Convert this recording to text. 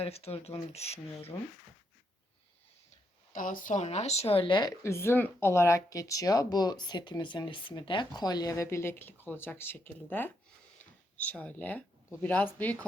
Zarif durduğunu düşünüyorum. Daha sonra şöyle üzüm olarak geçiyor. Bu setimizin ismi de kolye ve bileklik olacak şekilde. Şöyle. Bu biraz büyük.